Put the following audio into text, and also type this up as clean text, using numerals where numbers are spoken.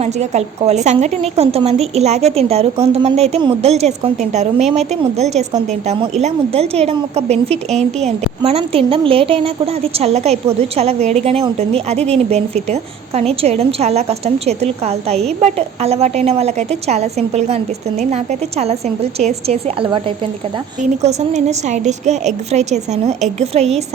మంచిగా కలుపుకోవాలి. సంగటిని కొంతమంది ఇలాగే తింటారు, కొంతమంది అయితే ముద్దలు చేసుకొని తింటారు. మేమైతే ముద్దలు చేసుకొని తింటాము. ఇలా ముద్దలు చేయడం ఒక బెనిఫిట్ ఏంటి అంటే మనం తినడం లేట్ అయినా కూడా అది చల్లగా అయిపోదు, చాలా వేడిగానే ఉంటుంది. అది దీని బెనిఫిట్. కానీ చేయడం చాలా కష్టం, చేతులు కాలుతాయి. బట్ అలవాటైన వాళ్ళకైతే చాలా సింపుల్గా అనిపిస్తుంది. నాకైతే చాలా సింపుల్, చేసి చేసి అలవాటు అయిపోయింది కదా. దీనికోసం నేను సైడ్ డిష్గా ఎగ్ ఫ్రై చేశాను. Egg fry.